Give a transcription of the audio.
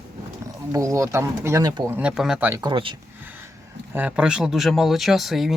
Було там, я не пам'ятаю, коротше. Пройшло дуже мало часу, і він.